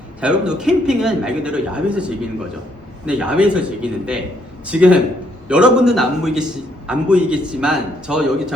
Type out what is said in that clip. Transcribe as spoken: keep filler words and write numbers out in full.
자, 여러분들 캠핑은 말 그대로 야외에서 즐기는 거죠. 근데 야외에서 즐기는데 지금 여러분들은 안 보이겠, 안 보이겠지만 저 여기.